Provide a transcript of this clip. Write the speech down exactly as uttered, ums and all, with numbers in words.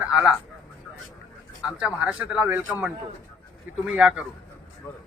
आला, आमच्या महाराष्ट्र त्याला welcome म्हणतो की तुम्ही या करू.